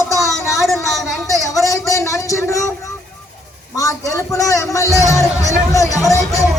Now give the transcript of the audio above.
ఆనాడు నా వెంట ఎవరైతే నడిచిండ్రో, మా గెలుపులో, ఎమ్మెల్యే గారి గెలుపులో ఎవరైతే